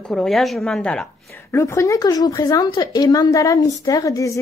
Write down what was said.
Coloriage mandala. Le premier que je vous présente est Mandala Mystère des